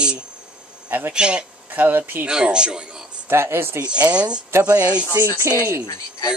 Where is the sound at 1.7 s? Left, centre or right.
Right.